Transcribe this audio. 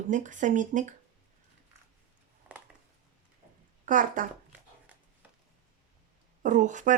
Самітник. Карта рух вперед.